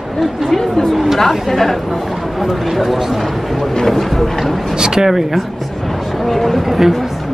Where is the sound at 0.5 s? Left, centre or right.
Centre.